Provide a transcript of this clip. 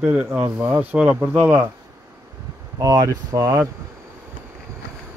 Bir ar var. Sonra burada da Arif var.